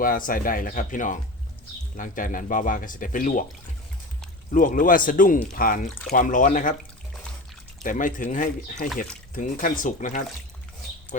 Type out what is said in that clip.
ว่าใส่ได้แล้วครับพี่น้อง หลังจากนั้นบาวาก็จะได้ไปลวก ลวกหรือว่าสะดุ้งผ่านความร้อนนะครับ แต่ไม่ถึงให้เห็ดถึงขั้นสุกนะครับ ก็